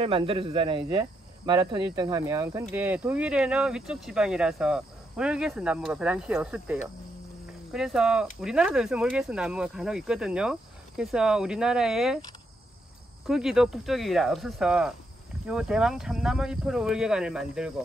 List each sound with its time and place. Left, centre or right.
0.0 s speech: centre
13.3 s speech: centre